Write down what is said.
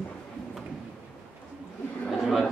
마지막.